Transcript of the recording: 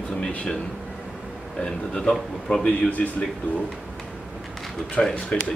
Inflammation, and the dog will probably use his leg to try and scratch the